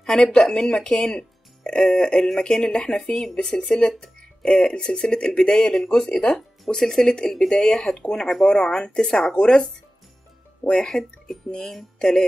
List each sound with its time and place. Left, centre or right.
0.0 s speech: left
1.1 s speech: left
3.9 s music: centre
4.5 s speech: left
10.7 s speech: centre